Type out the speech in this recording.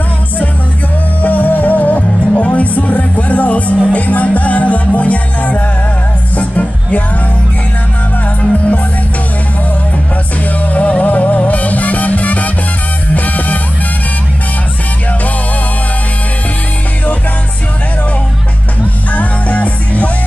No solo yo, hoy sus recuerdos he matado a puñaladas. Y aunque la amaba, no le tuve compasión. Así que ahora, mi querido cancionero, ahora sí puedo.